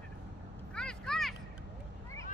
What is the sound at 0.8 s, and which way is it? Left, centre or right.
Vehicle, centre.